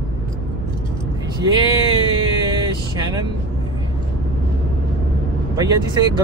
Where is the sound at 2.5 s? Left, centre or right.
Centre.